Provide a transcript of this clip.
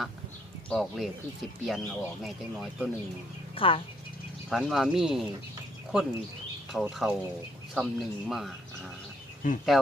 ออกเลขคือสิเปลี่ยนออกแน่จังน้อยตัวหนึ่ง ค่ะ ฝันว่ามีคนเฒ่าๆซ้ำหนึ่งมาหา แต่